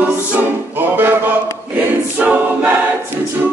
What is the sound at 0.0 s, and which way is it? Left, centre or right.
Music, centre.